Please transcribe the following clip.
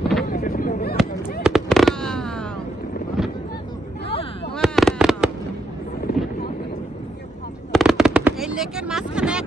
এই লেকের মাঝখানে।